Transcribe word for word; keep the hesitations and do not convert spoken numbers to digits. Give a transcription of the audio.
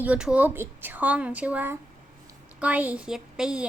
YouTube อีกช่องชื่อว่า ก้อยคิตตี้